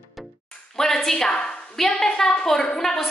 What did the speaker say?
Bueno, chicas, voy a empezar por una cosa.